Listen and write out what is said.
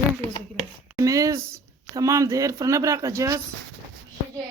Biraz da girelim. Tamamdır. Fırına bırakacağız. Pişecek.